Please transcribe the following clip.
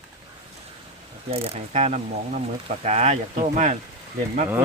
เพื่ออยากให้ค่าน้ำหมองน้ำหมึกปากกา อยากโทรมาเล่นมาคุ